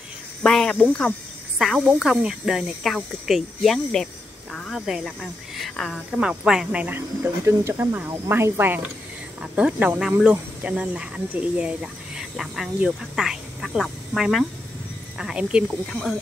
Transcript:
340 640 nha, đời này cao cực kỳ, dáng đẹp. Đó, về làm ăn. Cái màu vàng này nè tượng trưng cho cái màu mai vàng Tết đầu năm luôn, cho nên là anh chị về là làm ăn vừa phát tài phát lộc may mắn. Em Kim cũng cảm ơn.